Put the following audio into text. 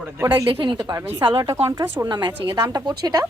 Product দেখে নিতে পারবেন। সালোয়ারটা কন্ট্রাস্ট, ওড়না ম্যাচিং এ। দামটা পড়ছে এটা?